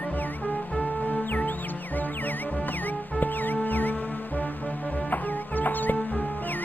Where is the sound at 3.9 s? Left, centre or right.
Left.